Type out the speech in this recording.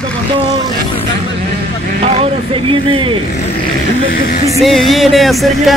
Ahora se viene. Se viene acercando.